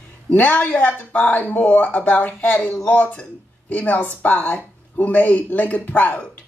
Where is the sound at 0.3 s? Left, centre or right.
Left.